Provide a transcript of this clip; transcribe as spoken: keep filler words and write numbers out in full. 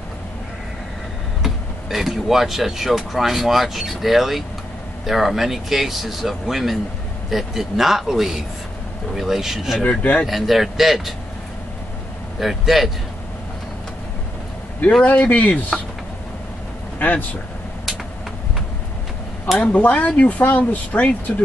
If you watch that show, Crime Watch Daily, there are many cases of women that did not leave the relationship. And they're dead. And they're dead. They're dead. Dear Rabies, answer. I am glad you found the strength to do.